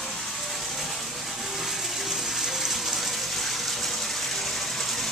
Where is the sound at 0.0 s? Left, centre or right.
Centre.